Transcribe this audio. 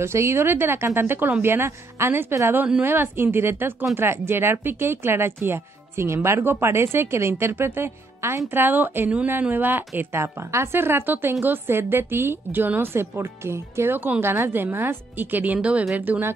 Los seguidores de la cantante colombiana han esperado nuevas indirectas contra Gerard Piqué y Clara Chía. Sin embargo, parece que la intérprete ha entrado en una nueva etapa. Hace rato tengo sed de ti, yo no sé por qué. Quedo con ganas de más y queriendo beber de una